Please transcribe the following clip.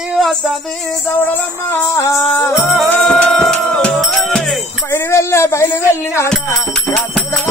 వస్తుంది చౌడలమ్మ. బయలు వెళ్ళి.